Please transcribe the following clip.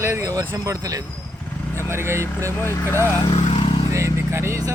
లేదు, ఇక వర్షం పడతలేదు. మరి ఇప్పుడేమో ఇక్కడ ఇదైంది. కనీసం.